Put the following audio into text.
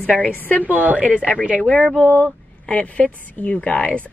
It's very simple, it is everyday wearable, and it fits you guys.